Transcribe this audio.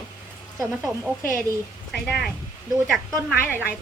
ส่วนผสมโอเคดีใช้ได้ ดูจากต้นไม้หลาย ๆ